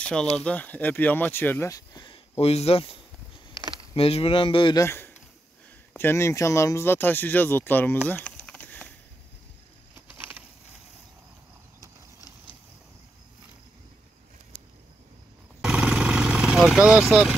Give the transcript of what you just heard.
Aşağılarda hep yamaç yerler. O yüzden mecburen böyle kendi imkanlarımızla taşıyacağız otlarımızı. Arkadaşlar,